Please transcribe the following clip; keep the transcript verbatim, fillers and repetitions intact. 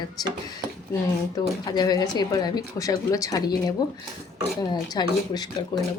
যাচ্ছে। তো ভাজা হয়ে গেছে। এবার আমি খোসাগুলো ছাড়িয়ে নেব, ছাড়িয়ে পরিষ্কার করে নেব।